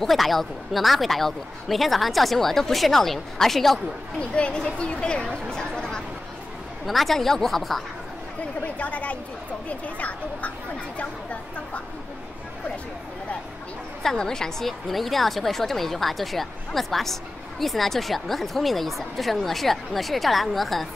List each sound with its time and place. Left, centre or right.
0.0 s a woman's voice: centre
4.2 s speech: left
5.2 s a sound: centre
6.9 s a woman's voice: centre
8.6 s speech: left
14.0 s a woman's voice: centre